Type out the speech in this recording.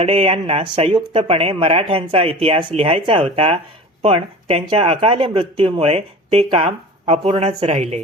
यांना संयुक्तपणे मराठ्यांचा इतिहास लिहायचा होता, पण त्यांच्या अकाली मृत्यूमुळे ते काम अपूर्णच राहिले.